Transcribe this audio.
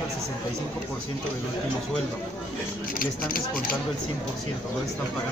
El 65% del último sueldo. Le están descontando el 100%, no le están pagando.